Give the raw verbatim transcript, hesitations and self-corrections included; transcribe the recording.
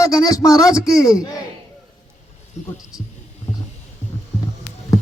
గణేష్ మహారాజ్ కి. ఇంకోటి.